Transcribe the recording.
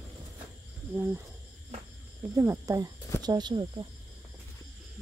Cái mặt tay cho cho cái.